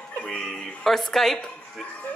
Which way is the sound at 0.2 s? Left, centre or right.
Centre.